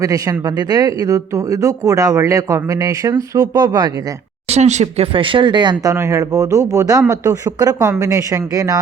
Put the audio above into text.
Combination ಬಂದಿದೆ. ಇದು ಕೂಡ ಒಳ್ಳೆಯ ಕಾಂಬಿನೇಷನ್, ಸೂಪರ್ಬ್ ಆಗಿದೆ. ರಿಲೇಷನ್ಶಿಪ್ಗೆ ಸ್ಪೆಷಲ್ ಡೇ ಅಂತಾನೂ ಹೇಳ್ಬೋದು. ಬುಧ ಮತ್ತು ಶುಕ್ರ ಕಾಂಬಿನೇಷನ್ಗೆ.